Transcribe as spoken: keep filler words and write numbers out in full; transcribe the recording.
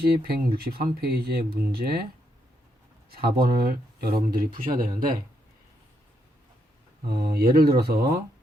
백육십삼 페이지의 문제 사 번을 여러분들이 푸셔야 되는데 어, 예를 들어서.